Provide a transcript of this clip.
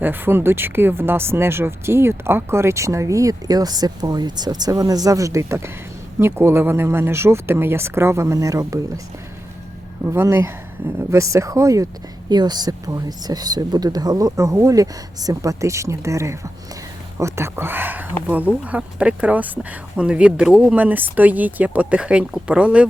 Фундучки в нас не жовтіють, а коричневіють і осипаються. Це вони завжди так. Ніколи вони в мене жовтими, яскравими не робились. Вони висихають і осипаються. Все, будуть голі, симпатичні дерева. Отака волога прекрасна. Вон відро у мене стоїть, я потихеньку проливаю.